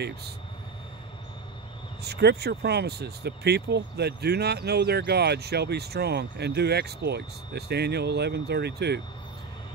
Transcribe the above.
Scripture promises the people that do not know their God shall be strong and do exploits. That's Daniel 11:32.